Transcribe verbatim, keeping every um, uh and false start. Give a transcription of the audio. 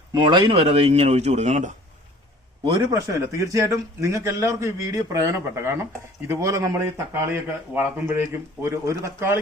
മുളകിന് വരെ ദേ ഇങ്ങനെ ഒഴിച്ചു കൊടുക്കാം കേട്ടോ. ഒരു പ്രശ്നമില്ല. തീർച്ചയായിട്ടും നിങ്ങൾക്ക് എല്ലാവർക്കും ഈ വീഡിയോ പ്രയോജനപ്പെട്ട, കാരണം ഇതുപോലെ നമ്മൾ ഈ തക്കാളിയൊക്കെ വളർത്തുമ്പോഴേക്കും ഒരു ഒരു തക്കാളി.